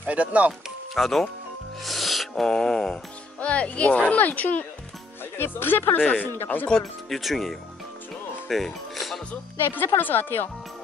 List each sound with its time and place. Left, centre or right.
0.0 s speech: right
0.9 s speech: centre
1.8 s music: centre
2.4 s speech: centre
3.3 s speech: left
4.1 s speech: left
5.2 s speech: left
5.9 s speech: left
6.2 s speech: left
7.1 s speech: centre
8.5 s music: centre
9.7 s speech: left